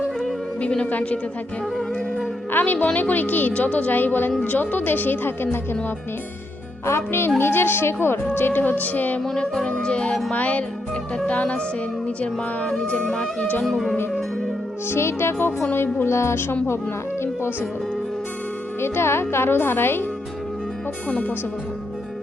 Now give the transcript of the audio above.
বিভিন্ন কান্ট্রিতে থাকে। আমি মনে করি কি, যত যাই বলেন, যত দেশেই থাকেন না কেন, আপনি আপনি নিজের শেকড়, যেটা হচ্ছে মনে করেন যে মায়ের একটা টান আছে, নিজের মা, নিজের মাটি, জন্মভূমি, সেইটা কখনোই ভোলা সম্ভব না, ইম্পসিবল। এটা কারো ধারাই কখনো পসিবল না।